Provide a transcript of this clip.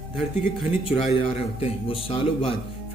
धरती के खनिज चुराए जा रहे होते हैं। वो सालों बाद।